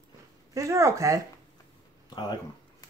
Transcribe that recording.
These are okay. I like them.